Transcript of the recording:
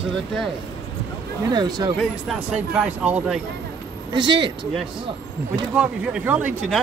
Of the day. You know, so. But it's that same price all day. Is it? Yes. When you go, if you're on the internet.